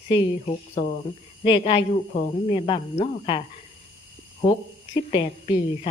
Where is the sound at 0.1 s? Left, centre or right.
Centre.